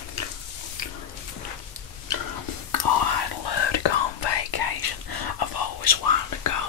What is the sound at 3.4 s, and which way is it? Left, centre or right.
Whispering, left.